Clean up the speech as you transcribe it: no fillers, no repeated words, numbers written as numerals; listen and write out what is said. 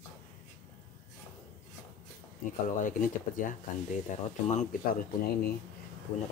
Ini kalau kayak gini cepet ya ganti terot, cuman kita harus punya ini, punya.